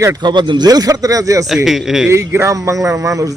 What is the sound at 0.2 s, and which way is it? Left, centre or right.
Speech, right.